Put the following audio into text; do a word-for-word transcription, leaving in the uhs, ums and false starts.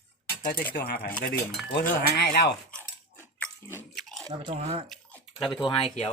เราจะโทรหาไผเราดื่มโอ้โทรหาไอ้เรา เราไปโทรหา เราไปโทรหาไอ้เขียว